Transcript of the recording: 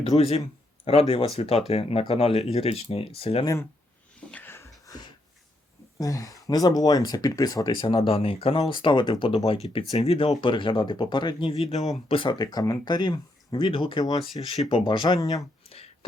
Друзі, радий вас вітати на каналі Ліричний Селянин. Не забуваємося підписуватися на даний канал, ставити вподобайки під цим відео, переглядати попередні відео, писати коментарі, відгуки ваші, побажання.